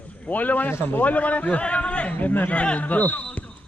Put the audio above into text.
പോലെ മോനെ, പോലെ മോനെ.